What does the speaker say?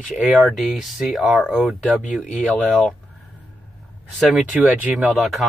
hardcrowell72@gmail.com.